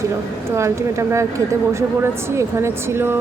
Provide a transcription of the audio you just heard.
তো আলটিমেট আমরা খেতে বসে পড়েছি। এখানে ছিল।